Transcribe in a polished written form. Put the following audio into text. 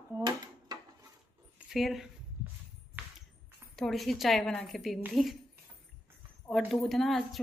और फिर थोड़ी सी चाय बना के पीऊँगी। और दूध ना आज।